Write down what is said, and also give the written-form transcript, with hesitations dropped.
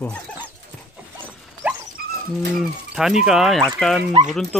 다니가 약간 물은 또.